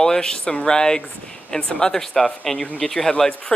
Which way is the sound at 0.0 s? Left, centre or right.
Centre.